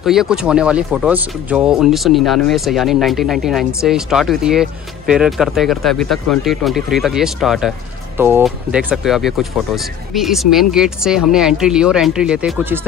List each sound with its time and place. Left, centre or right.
0.0 s speech: centre